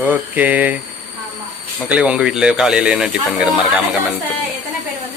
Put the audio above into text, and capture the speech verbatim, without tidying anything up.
Okay. ஆமா. மக்களே, உங்க வீட்டில் காலையில் என்ன டிஃபன்ங்கிற மறக்காம கமெண்ட். எத்தனை பேர் வந்து.